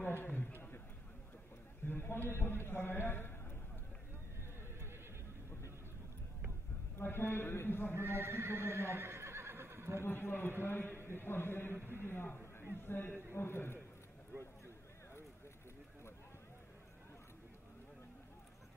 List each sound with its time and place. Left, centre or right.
0.0 s a sound: left
1.9 s a man's voice: left
7.0 s a man's voice: left
7.9 s speech: right
10.0 s a man's voice: left